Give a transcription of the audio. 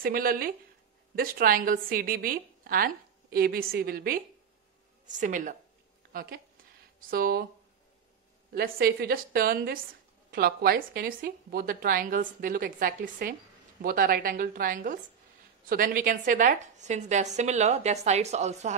Similarly, this triangle CDB and ABC will be similar. Okay, so let's say if you just turn this clockwise, can you see both the triangles, they look exactly same. Both are right angle triangles. So then we can say that since they are similar, their sides also have